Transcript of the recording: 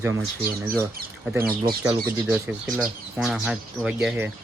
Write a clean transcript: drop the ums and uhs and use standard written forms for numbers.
મજામાં છું. અને જો અત્યારમાં બ્લોગ ચાલુ કરી દીધો છે. કેટલા 6:45 વાગ્યા છે.